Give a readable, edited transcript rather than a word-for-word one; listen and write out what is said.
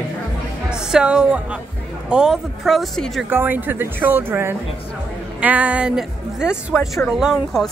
So all the proceeds are going to the children, and this sweatshirt alone costs